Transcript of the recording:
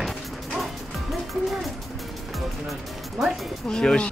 マジ？よし。